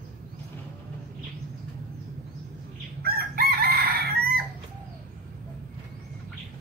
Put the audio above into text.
(no speech)